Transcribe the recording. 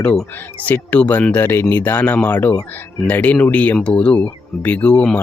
ಸಿಟ್ಟು ಬಂದರೆ ನಿಧಾನ ಮಾಡು, ನಡೆನುಡಿ ಎಂಬುದು ಬಿಗುವು.